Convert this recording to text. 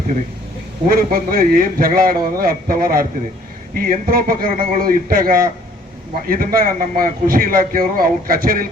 ಊರಿಗೆ ಬಂದ್ರೆ ಏನ್ ಜಗಳ ಆಡೋ ಅಂದ್ರೆ 10 ಅವರ್ ಆಡ್ತೀರಿ. ಈ ಯಂತ್ರೋಪಕರಣಗಳು ಇಟ್ಟಾಗ ಇದನ್ನ ನಮ್ಮ ಕೃಷಿ ಇಲಾಖೆಯವರು ಅವ್ರ ಕಚೇರಿಲಿ.